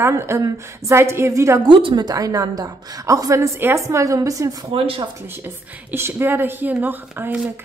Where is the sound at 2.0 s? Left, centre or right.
Right.